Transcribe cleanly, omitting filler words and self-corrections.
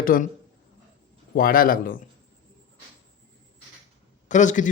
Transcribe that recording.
पर्यटन वाढायला लागलं. खरंच किती.